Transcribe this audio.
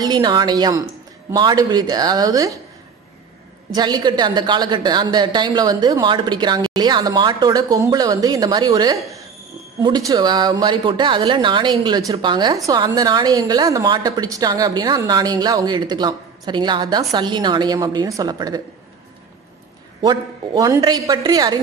நாணயம். மாடு பிடி, அதாவது ஜல்லிக்கட்டு அந்த காலகட்ட அந்த டைம்ல வந்து மாடு பிடிக்கிறாங்க இல்லையா, அந்த மாட்டோட கொம்புல வந்து இந்த மாதிரி ஒரு முடிச்சு மாதிரி போட்டு அதுல நாணயங்கள் வச்சிருப்பாங்க. ஸோ அந்த நாணயங்களை அந்த மாட்டை பிடிச்சிட்டாங்க அப்படின்னா அந்த நாணயங்களை அவங்க எடுத்துக்கலாம். சரிங்களா? அதுதான் சல்லி நாணயம் அப்படின்னு சொல்லப்படுது. ஒன்றை பற்றி அறிந்து.